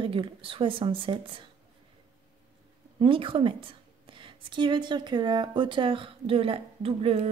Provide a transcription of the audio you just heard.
67 micromètres. Ce qui veut dire que la hauteur de la double